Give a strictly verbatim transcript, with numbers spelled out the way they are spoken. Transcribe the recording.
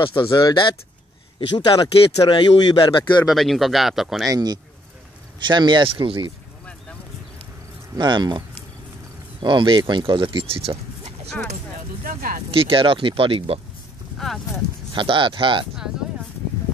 Azt a zöldet, és utána kétszer olyan jó überbe körbe megyünk a gátakon, ennyi. Semmi exkluzív. Nem ma. Van vékonyka az a kis cica. Ki kell rakni padikba. Át, hát. Hát át, hát.